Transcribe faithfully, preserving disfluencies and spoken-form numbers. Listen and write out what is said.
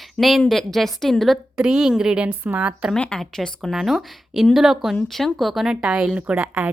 నేను జస్ట్ ఇందులో three ingredients మాత్రమే యాడ్ చేసుకున్నాను. ఇందులో కొంచెం కోకోనట్ ఆయిల్ని కూడా యాడ్.